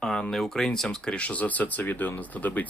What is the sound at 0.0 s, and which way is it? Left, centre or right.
Speech, centre.